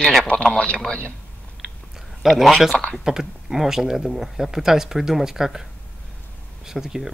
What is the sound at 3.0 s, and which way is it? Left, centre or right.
Speech, centre.